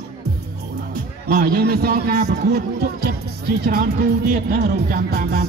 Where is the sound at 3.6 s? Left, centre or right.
Right.